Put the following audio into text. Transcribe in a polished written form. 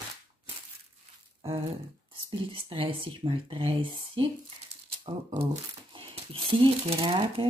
Das Bild ist 30 mal 30. Oh oh. Ich sehe gerade,